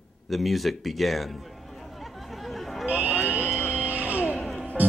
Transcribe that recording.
The music began.